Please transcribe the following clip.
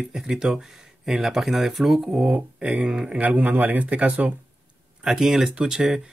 Escrito en la página de Fluke o en algún manual. En este caso, aquí en el estuche